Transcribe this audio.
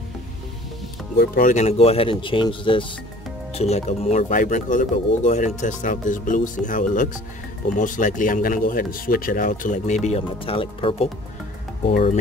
We're probably gonna go ahead and change this to like a more vibrant color, but we'll go ahead and test out this blue, see how it looks. But most likely I'm gonna go ahead and switch it out to like maybe a metallic purple or